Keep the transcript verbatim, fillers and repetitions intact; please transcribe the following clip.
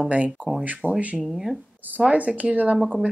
Também com a esponjinha. Só esse aqui já dá uma cobertura.